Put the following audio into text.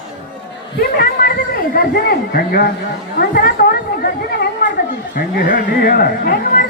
ಸಿಂಹ ಹೆಂಗ್ ಮಾಡ್ತೈತ್ರಿ ಗರ್ಜನೆ? ಹೆಂಗ? ಒಂದ್ಸಲ ತೋರಿಸ್ರಿ, ಗರ್ಜನೆ ಹೆಂಗ್ ಮಾಡ್ತೈತಿ? ಹೆಂಗ ಹೇಳ, ನೀ ಹೇಳ. ಹೆಂಗ್?